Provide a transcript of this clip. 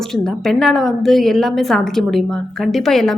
Question தான், பெண்ணால் வந்து எல்லாமே சாதிக்க முடியுமா? கண்டிப்பாக எல்லாமே.